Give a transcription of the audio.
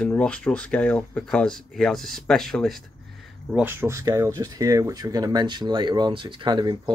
Rostral scale, because he has a specialist rostral scale just here, which we're going to mention later on, so it's kind of important.